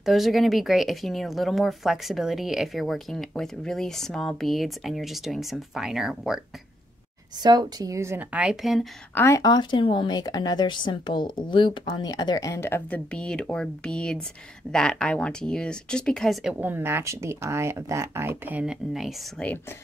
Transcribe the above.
Those are going to be great if you need a little more flexibility if you're working with really small beads and you're just doing some finer work. So to use an eyepin, I often will make another simple loop on the other end of the bead or beads that I want to use, just because it will match the eye of that eyepin nicely.